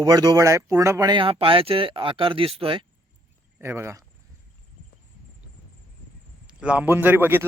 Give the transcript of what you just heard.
ओबडधोबड आहे पूर्णपणे. हा पायाचे आकार दिसतोय. हे बघा, लांबून जरी बघितलं.